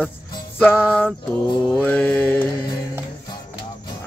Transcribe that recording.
Santo es.